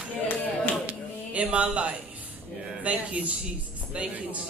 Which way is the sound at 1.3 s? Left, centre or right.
Right.